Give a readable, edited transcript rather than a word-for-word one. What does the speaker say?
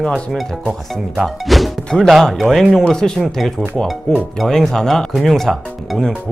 생각하시면 될 것 같습니다. 둘 다 여행용으로 쓰시면 되게 좋을 것 같고, 여행사나 금융사 오는